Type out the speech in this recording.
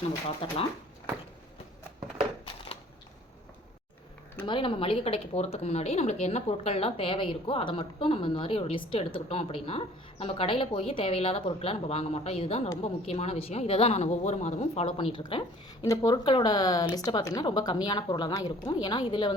நம்ம பார்த்துடலாம். இந்த மாதிரி நம்ம மளிகை கடைக்கு போகிறதுக்கு முன்னாடி நம்மளுக்கு என்ன பொருட்கள்லாம் தேவை இருக்கோ அதை மட்டும் நம்ம இந்த மாதிரி ஒரு லிஸ்ட்டு எடுத்துக்கிட்டோம் அப்படின்னா நம்ம கடையில் போய் தேவையில்லாத பொருட்களை நம்ம வாங்க மாட்டோம். இதுதான் ரொம்ப முக்கியமான விஷயம். இதை தான் நான் ஒவ்வொரு மாதமும் ஃபாலோ பண்ணிகிட்ருக்கிறேன். இந்த பொருட்களோட லிஸ்ட்டை பார்த்திங்கன்னா ரொம்ப கம்மியான பொருளாக தான் இருக்கும். ஏன்னா இதில்.